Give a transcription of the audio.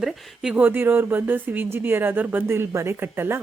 ಅಂದರೆ ಈಗ ಓದಿರೋರು ಬಂದು ಸಿವಿಲ್ ಇಂಜಿನಿಯರ್ ಆದವ್ರು ಬಂದು ಇಲ್ಲಿ ಮನೆ ಕಟ್ಟಲ್ಲ.